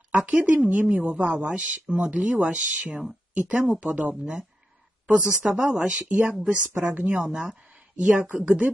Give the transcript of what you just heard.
A kiedy mnie miłowałaś, modliłaś się i temu podobne, pozostawałaś jakby spragniona, jak gdyby.